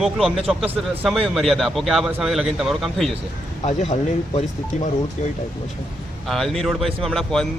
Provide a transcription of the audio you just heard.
મોકલો, અમને ચોક્કસ સમય મર્યાદા આપો કે આ સમય લગીને તમારું કામ થઈ જશે. આજે હાલની પરિસ્થિતિમાં રોડ કેવી ટાઈપનો છે? હાલની રોડ પરિસ્થિતિમાં હમણાં ફોન.